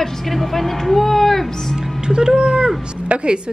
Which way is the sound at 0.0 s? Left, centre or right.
Centre.